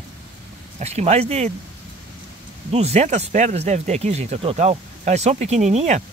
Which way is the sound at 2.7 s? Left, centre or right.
Right.